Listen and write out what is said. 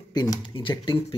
pin, ejecting pin.